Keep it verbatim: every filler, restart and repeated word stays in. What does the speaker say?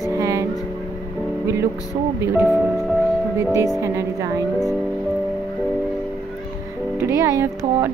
Hands will look so beautiful with these henna designs. Today I have thought.